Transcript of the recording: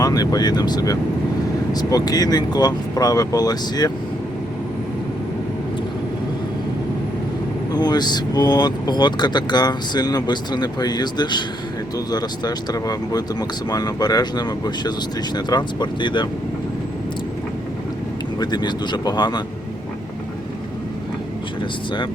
І поїдемо собі спокійненько в правій полосі. Ось, бо погодка така, сильно швидко не поїздиш. І тут зараз теж треба бути максимально обережними, бо ще зустрічний транспорт йде. Видимість дуже погана. Через це.